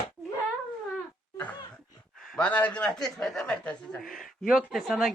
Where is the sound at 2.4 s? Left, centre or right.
Left.